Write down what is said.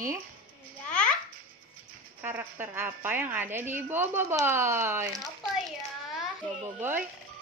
Ya. Karakter apa yang ada di BoBoiBoy? Apa ya? BoBoiBoy.